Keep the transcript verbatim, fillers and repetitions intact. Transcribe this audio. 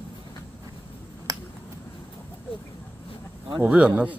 오비 안 났어.